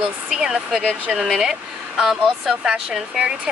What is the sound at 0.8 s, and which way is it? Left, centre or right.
Speech, right.